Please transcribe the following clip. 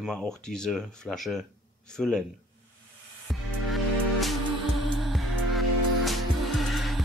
Wir auch diese Flasche füllen.